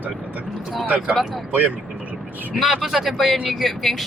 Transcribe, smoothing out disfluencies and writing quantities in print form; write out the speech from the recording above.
Butelka, tak? To butelka, nie, Tak, chyba tak. Pojemnik nie może być. No a poza tym pojemnik większy.